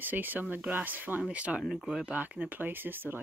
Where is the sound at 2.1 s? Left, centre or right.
Centre.